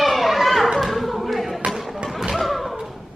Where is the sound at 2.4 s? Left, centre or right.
Centre.